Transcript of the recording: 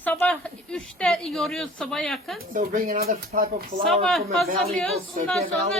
Sabah 3'te yoruyoruz, sabah yakın. So bring another type of flour Sabah from a valley called hazırlıyoruz. Ondan sonra Söke Valley.